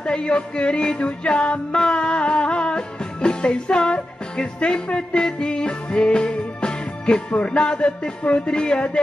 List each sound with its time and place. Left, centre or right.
0.0 s music: left